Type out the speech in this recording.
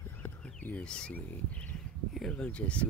You're sweet. You're a bunch of sweet.